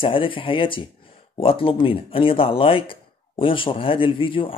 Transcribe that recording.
السعادة في حياته، وأطلب منه أن يضع لايك وينشر هذا الفيديو.